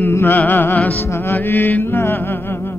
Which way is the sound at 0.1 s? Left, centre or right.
Left.